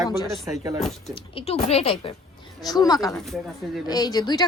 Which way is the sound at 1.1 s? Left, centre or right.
Left.